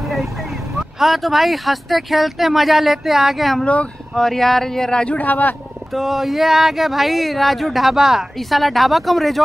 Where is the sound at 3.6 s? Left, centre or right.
Centre.